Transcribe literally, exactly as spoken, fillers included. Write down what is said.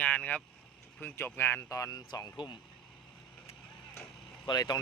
งานครับ เพิ่งจบงานตอนสองทุ่ม ก็เลยต้อง